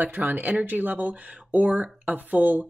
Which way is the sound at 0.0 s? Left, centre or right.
Right.